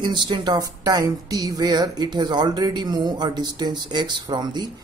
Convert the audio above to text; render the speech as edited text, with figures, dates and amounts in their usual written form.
Instant of time t where it has already moved a distance x from the